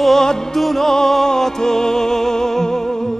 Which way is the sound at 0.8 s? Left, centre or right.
Centre.